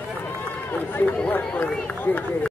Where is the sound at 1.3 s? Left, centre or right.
Left.